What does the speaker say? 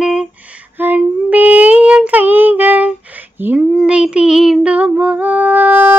அன்பே உன் கைகள் என்னை தீண்டுமா?